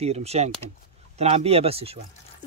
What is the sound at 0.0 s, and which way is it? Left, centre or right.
Speech, centre.